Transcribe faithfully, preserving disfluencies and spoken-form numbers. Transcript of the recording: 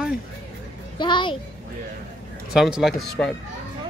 Hi. Hi. Tell them to like and subscribe.